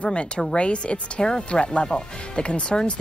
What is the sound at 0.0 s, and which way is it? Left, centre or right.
Speech, left.